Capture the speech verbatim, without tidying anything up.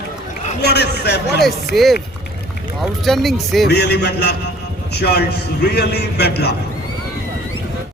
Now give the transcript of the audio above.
What a save! What a save, outstanding save. Really bad luck, Charles, really bad luck.